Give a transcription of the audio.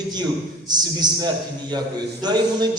Хотів собі смерті ніякої. Дай йому надію.